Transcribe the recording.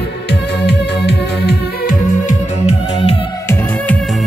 (no speech)